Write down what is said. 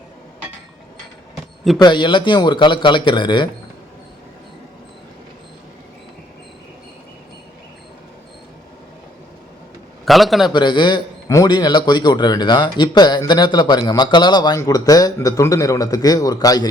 இப்போ எல்லாத்தையும் ஒரு கலக்கிறாரு. கலக்கின பிறகு மூடி நல்லா கொதிக்க விட்டுற வேண்டியதான். இப்போ இந்த நேரத்தில் பாருங்கள், மக்களால் வாங்கி கொடுத்த இந்த தொண்டு நிறுவனத்துக்கு ஒரு காய்கறி.